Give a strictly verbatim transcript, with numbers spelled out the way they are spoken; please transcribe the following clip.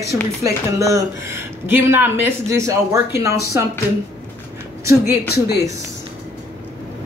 Reflecting love, giving out messages or working on something to get to this.